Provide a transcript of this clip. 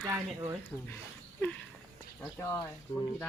ยายแม่เอ๋ย จ้อย คนที่